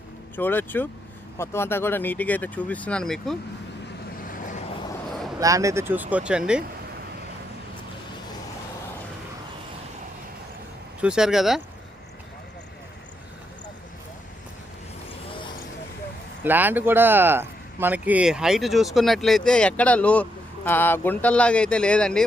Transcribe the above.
చూడొచ్చు. మొత్తం అంతా కూడా నీట్గా అయితే చూపిస్తున్నాను మీకు. ల్యాండ్ అయితే చూసుకోవచ్చండి. చూశారు కదా, ల్యాండ్ కూడా మనకి హైట్ చూసుకున్నట్లయితే ఎక్కడ లో గుంటల్లాగా అయితే లేదండి.